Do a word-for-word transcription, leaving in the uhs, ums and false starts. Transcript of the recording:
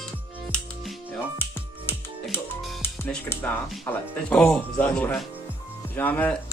Jo? Jako neškrtá, ale teď Oh, zážeh. Že máme.